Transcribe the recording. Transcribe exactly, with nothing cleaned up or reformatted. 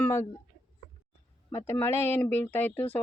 ಮತ್ತು ಮಳೆ ಏನು ಬೀಳ್ತಾಯಿತ್ತು. ಸೊ.